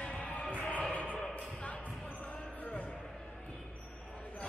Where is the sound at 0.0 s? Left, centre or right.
Left.